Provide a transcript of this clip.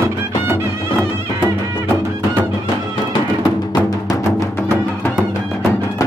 (no speech)